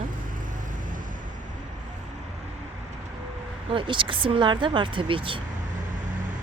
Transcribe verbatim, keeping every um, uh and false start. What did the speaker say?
Ama iç kısımlarda var tabii ki.